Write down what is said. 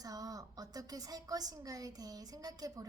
어떻게 살 것인가에 대해 생각해 보려.